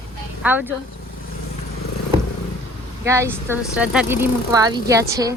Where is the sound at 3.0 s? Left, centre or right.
Centre.